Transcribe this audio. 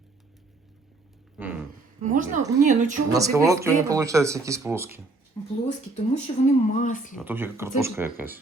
Можна? Ні, ну чого? На сковородці вони Дивись, де вони? получаються якісь плоскі. Плоскі, тому що вони в маслі. А тут як картошка якась.